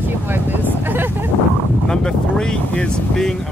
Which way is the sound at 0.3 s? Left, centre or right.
Right.